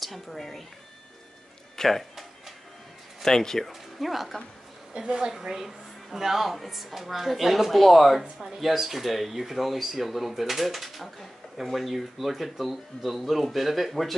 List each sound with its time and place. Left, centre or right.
0.0 s speech: centre
1.8 s speech: centre
3.2 s speech: centre
3.6 s speech: centre
4.9 s a woman's voice: right
5.4 s speech: centre